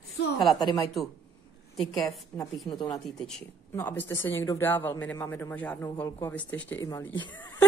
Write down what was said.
Co? Hele, tady mají tu tykev napíchnutou na té tyči. No, abyste se někdo vdával, my nemáme doma žádnou holku a vy jste ještě i malí.